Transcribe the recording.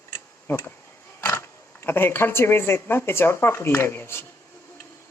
हो का? आता हे खालचे वेज आहेत ना, त्याच्यावर पापडी यावी अशी.